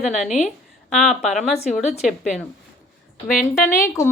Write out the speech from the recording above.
ఆ పరమశివుడు చెప్పెను. వెంటనే.